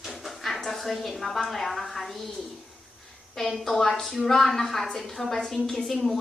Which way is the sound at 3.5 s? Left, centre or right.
Centre.